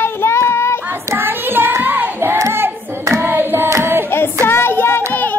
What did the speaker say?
እሰየኔ።